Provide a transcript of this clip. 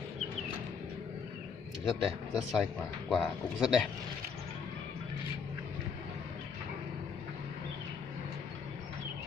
Rất đẹp, rất sai quả, quả cũng rất đẹp.